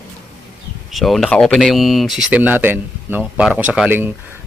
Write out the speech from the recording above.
So naka-open na yung system natin, no, para kung sakaling